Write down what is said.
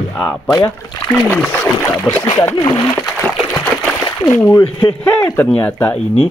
Apa ya? Kita bersihkan ini. Wih, ternyata ini.